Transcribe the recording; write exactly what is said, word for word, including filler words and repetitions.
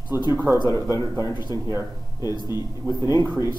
So the two curves that are, that are, that are interesting here is the with an increase.